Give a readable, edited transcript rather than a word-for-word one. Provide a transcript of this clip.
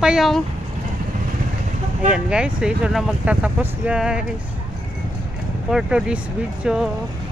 Payong. Ayan guys, dito na magtatapos guys for today's video.